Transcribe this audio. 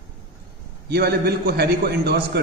ये वाले बिल को हैरी को एंडोर्स कर।